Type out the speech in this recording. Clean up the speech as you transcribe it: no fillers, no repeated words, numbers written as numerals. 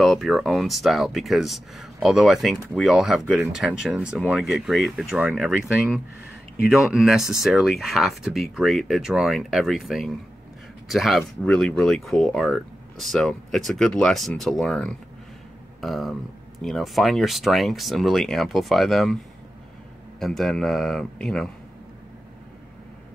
Your own style, because although I think we all have good intentions and want to get great at drawing everything, you don't necessarily have to be great at drawing everything to have really, really cool art. So it's a good lesson to learn. You know, find your strengths and really amplify them. And then, you know,